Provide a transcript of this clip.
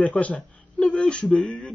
Question. I never asked you that.